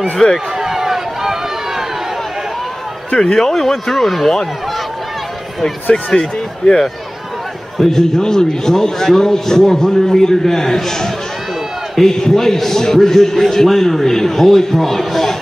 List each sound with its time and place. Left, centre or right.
0.2 s a man's voice: centre
0.6 s run: centre
3.3 s a man's voice: centre
6.1 s speech: centre
8.0 s a man's voice: left
12.1 s a man's voice: centre